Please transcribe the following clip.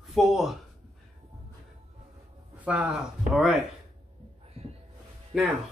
4, 5. All right. Now,